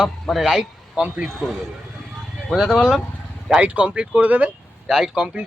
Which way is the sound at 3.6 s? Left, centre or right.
Right.